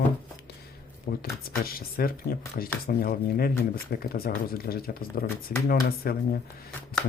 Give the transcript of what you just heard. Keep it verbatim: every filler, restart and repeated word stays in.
По тридцять перше серпня. Покажіть основні головні енергії, небезпеки та загрози для життя та здоров'я цивільного населення. Основні